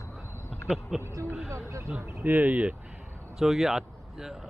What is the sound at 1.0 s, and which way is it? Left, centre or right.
Speech, right.